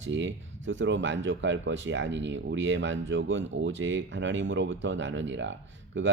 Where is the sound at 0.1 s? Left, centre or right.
Right.